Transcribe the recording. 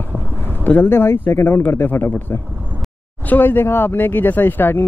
तो चलते भाई सेकंड राउंड करते हैं फटाफट से। सो गाइस देखा आपने कि जैसा स्टार्टिंग।